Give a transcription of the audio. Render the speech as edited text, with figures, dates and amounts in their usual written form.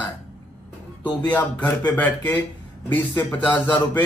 है, तो भी आप घर पे बैठ के 20 से 50 हजार रुपए।